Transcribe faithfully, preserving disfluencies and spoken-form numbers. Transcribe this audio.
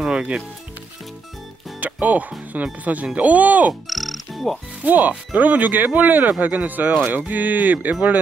이게 자, 어, 손은 부서지는데. 오! 우와! 우와! 여러분, 여기 애벌레를 발견했어요. 여기 애벌레.